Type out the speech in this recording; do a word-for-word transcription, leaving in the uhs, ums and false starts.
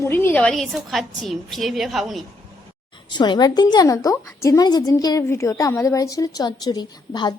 মুড়ি নিয়ে যাবো, আজকে এইসব খাচ্ছি, ফিরে ফিরে খাবো নি। শনিবার দিন জানো তো, যে মানে যেদিনকের ভিডিওটা, আমাদের বাড়ি ছিল চচ্চড়ি ভাত।